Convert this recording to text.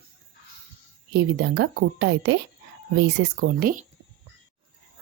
ఈ విధంగా కుట్ట అయితే వేసేసుకోండి.